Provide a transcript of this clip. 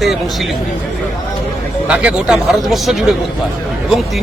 এবং শিলিগুড়ি, তাকে গোটা ভারতবর্ষ জুড়ে করতে হয় এবং তিনি।